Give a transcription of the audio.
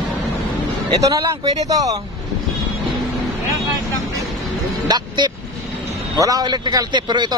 Ito na lang, pwede to. Duct tape. Wala akong electrical tape, pero ito.